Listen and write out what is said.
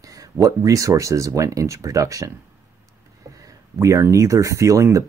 What resources went into production? We are neither feeling the